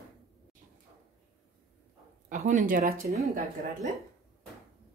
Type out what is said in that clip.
አሁን እንጀራችንን እንጋግራለን።